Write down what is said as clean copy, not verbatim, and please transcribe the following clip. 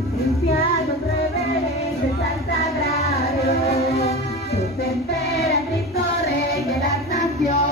Cristianos reverentes al sagrario, se espera Cristo Rey de las naciones.